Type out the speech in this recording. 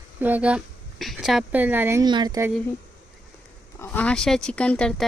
ಇವಾಗ ಚಾಪೆ ಎಲ್ಲ ಅರೇಂಜ್ ಮಾಡ್ತಾಯಿದ್ದೀವಿ. ಆಶಾ ಚಿಕನ್ ತರ್ತಾ.